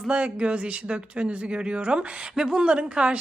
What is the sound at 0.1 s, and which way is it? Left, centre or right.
Speech, right.